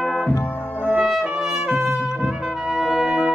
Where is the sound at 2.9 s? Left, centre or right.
Centre.